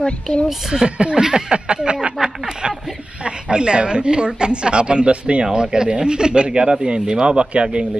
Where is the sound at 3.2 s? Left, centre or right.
Right.